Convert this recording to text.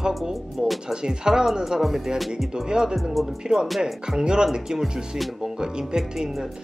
하고 뭐 자신이 사랑하는 사람에 대한 얘기도 해야 되는 거는 필요한데, 강렬한 느낌을 줄 수 있는 뭔가 임팩트 있는.